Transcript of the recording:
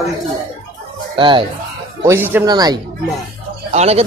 তাই ওই সিস্টেমটা নাই। অনেকে।